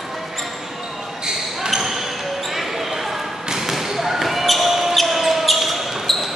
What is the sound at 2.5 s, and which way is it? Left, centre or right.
Basketball bounce, centre.